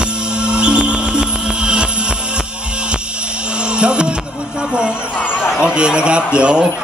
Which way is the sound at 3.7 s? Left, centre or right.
Right.